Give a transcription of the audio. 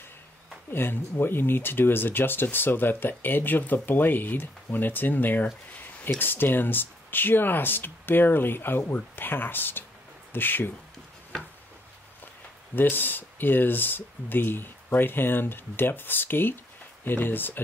And what you need to do is adjust it so that the edge of the blade, when it's in there, extends just barely outward past the shoe. This is the right hand depth skate. It is